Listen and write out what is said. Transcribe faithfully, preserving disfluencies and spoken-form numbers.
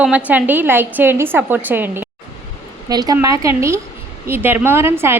So much అండి. Like చేయండి, support చేయండి. Welcome back అండి. ఈ ధర్మవరం శారీ.